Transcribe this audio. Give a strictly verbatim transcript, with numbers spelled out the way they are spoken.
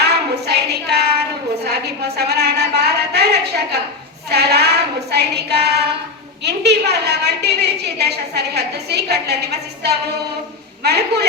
సలాము సైనిక, నువ్వు సాగిపో సమరాన భారత రక్షక, సలాము సైనిక. ఇంటి వాళ్ళ వంటి విరిచి దేశ సరిహద్దు సీకట్ల నివసిస్తావు. వణుకు.